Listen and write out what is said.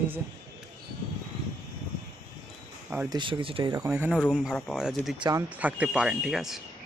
এই যে আর দৃশ্য কিছুটা এরকম। এখানেও রুম ভাড়া পাওয়া যায়, যদি চান থাকতে পারেন, ঠিক আছে।